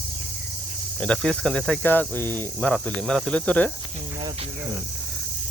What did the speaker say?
এটা ফিরোজকান্দি থেকে ওই মেরাতুলি, মেরাতুলি তো রে।